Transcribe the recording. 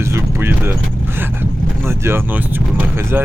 Зюк поїде на діагностику на хазяйство.